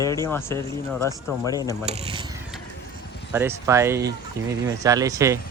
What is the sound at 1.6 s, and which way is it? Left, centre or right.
Speech, centre.